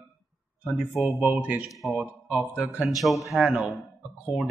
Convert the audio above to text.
24 voltage port of the control panel accordingly.